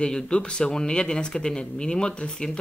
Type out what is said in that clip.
De YouTube, según ella, tienes que tener mínimo 300.